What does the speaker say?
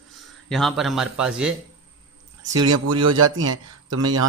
यहाँ पर हमारे पास ये सीढ़ियाँ पूरी हो जाती हैं। तो मैं यहाँ।